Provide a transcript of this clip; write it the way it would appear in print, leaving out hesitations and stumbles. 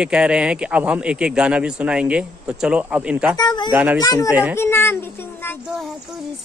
ये कह रहे हैं कि अब हम एक एक गाना भी सुनाएंगे, तो चलो अब इनका गाना भी सुनते हैं। नाम भी सुना। दो है।